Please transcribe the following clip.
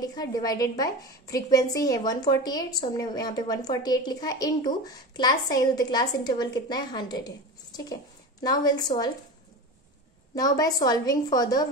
लिखा, divided by frequency है 148, सो हमने यहाँ पे 148 लिखा, into class size of the class interval कितना है, 100 है, ठीक है। Now will solve, now by solving further.